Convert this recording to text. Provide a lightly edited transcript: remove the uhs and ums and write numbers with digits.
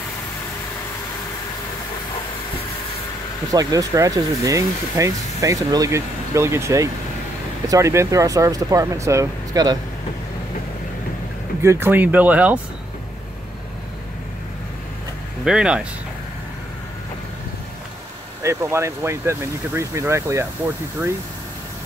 Looks like no scratches or dings. The paint's in really good shape. It's already been through our service department, so it's got a good clean bill of health. Very nice. April, my name's Wayne Pittman. You can reach me directly at 423.